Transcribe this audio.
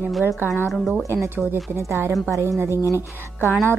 സിനിമകൾ കാണാറുണ്ടോ എന്ന ചോദ്യത്തിന് താരം പറയുന്നതിങ്ങനെ: കാണാറുണ്ട്.